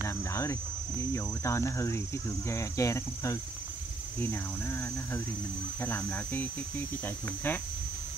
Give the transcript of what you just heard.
Làm đỡ đi, ví dụ to nó hư thì cái sườn tre nó cũng hư, khi nào nó hư thì mình sẽ làm lại cái chạy xuồng khác.